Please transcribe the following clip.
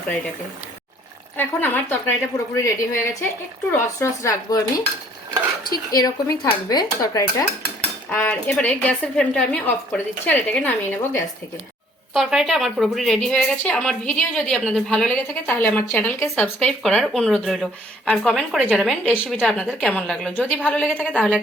তরকারিটাকে। এখন আমার তরকারিটা পুরোপুরি রেডি হয়ে গেছে। একটু রস রস রাখবো আমি, ঠিক এরকমই থাকবে তরকারিটা। আর এবারে গ্যাসের ফ্লেমটা আমি অফ করে দিচ্ছি আর এটাকে নামিয়ে নেব গ্যাস থেকে। তরকারিটা আমার পুরোপুরি রেডি হয়ে গেছে। আমার ভিডিও যদি আপনাদের ভালো লেগে থাকে তাহলে আমার চ্যানেলকে সাবস্ক্রাইব করার অনুরোধ রইল, আর কমেন্ট করে জানাবেন রেসিপিটা আপনাদের কেমন লাগলো। যদি ভালো লেগে থাকে তাহলে।